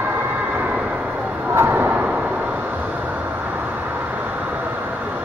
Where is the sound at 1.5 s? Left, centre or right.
Right.